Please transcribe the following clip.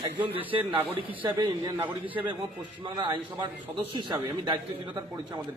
একজন দেশের নাগরিক হিসাবে, ইন্ডিয়ান নাগরিক হিসেবে এবং পশ্চিমবাংলার আইনসভার সদস্য হিসাবে আমি দায়িত্বশীলতার পরিচয় আমাদের।